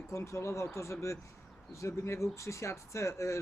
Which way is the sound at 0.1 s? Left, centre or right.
Left.